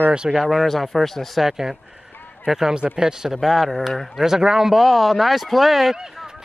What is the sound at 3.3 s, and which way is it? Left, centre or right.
Speech, centre.